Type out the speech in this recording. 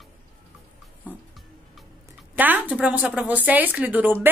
Tá? Então, pra mostrar pra vocês que ele durou bem.